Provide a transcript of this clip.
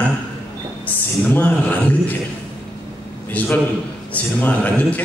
Cinema ರಂಗಕ್ಕೆ, ನಿಜವಾಗ್ಲೂ cinema ರಂಗಕ್ಕೆ.